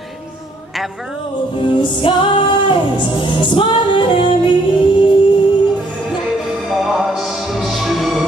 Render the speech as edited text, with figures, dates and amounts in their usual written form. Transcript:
Ever. Blue skies smiling at me.